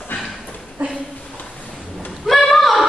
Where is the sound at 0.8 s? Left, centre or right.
Right.